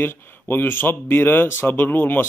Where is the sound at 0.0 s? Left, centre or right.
Left.